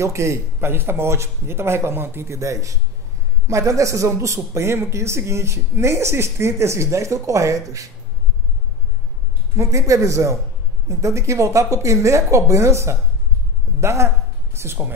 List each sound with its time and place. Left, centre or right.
0.0 s a man's voice: right
9.6 s a man's voice: right